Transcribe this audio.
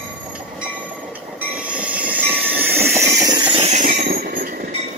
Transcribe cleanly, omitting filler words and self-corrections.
(no speech)